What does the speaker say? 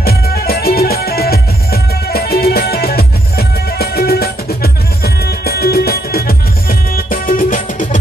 (no speech)